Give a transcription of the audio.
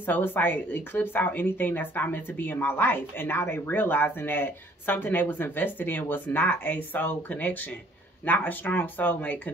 So it's like eclipse out anything that's not meant to be in my life. And now they realizing that something they was invested in was not a soul connection, not a strong soulmate.